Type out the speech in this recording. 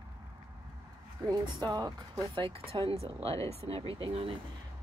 Green stalk with like tons of lettuce and everything on it.